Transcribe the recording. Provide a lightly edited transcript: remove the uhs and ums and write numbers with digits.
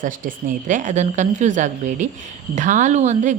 ಅಷ್ಟೇ ಸ್ನೇಹಿತರೆ, ಅದನ್ನು ಕನ್ಫ್ಯೂಸ್ ಆಗಬೇಡಿ. ಢಾಲು ಅಂದರೆ.